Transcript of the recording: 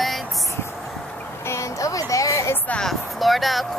And over there is the Florida.